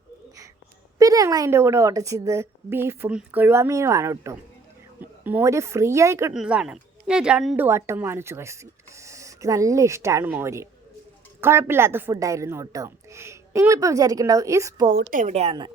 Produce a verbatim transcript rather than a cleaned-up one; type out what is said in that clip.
പിന്നെ ഞങ്ങൾ അതിന്റെ കൂടെ ഓർഡർ ചെയ്തത് ബീഫും കൊഴുവാമീനുമാണ് കേട്ടോ. മോര് ഫ്രീ ആയി കിട്ടുന്നതാണ്. ഞാൻ രണ്ട് വട്ടം വാങ്ങിച്ചു കഴിച്ചു. എനിക്ക് നല്ല ഇഷ്ടമാണ് മോര്. കുഴപ്പമില്ലാത്ത ഫുഡായിരുന്നു കേട്ടോ. നിങ്ങളിപ്പോൾ വിചാരിക്കണ്ടാവും ഈ സ്പോട്ട് എവിടെയാണ്.